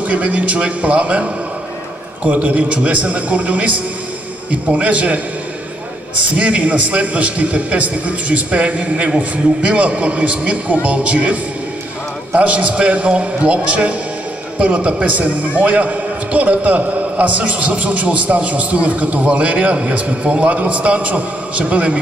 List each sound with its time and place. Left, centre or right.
0.0 s a man's voice: right
2.2 s a man's voice: right
6.3 s a man's voice: right
15.0 s a man's voice: right